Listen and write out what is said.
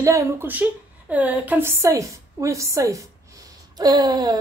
وكل شيء. كان في الصيف، oui في الصيف.